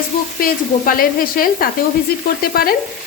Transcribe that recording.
Facebook page গোপালের হেসেল, তাতেও visit করতে পারেন।